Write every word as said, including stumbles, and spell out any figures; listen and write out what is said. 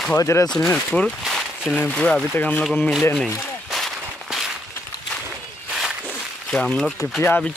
खोज रहे swimming pool, swimming pool अभी तक हम लोग को मिले नहीं। तो हम लोग कृपया अभी।